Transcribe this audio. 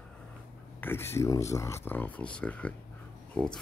Kijk eens hier wat een zaagtafel, zeg. God.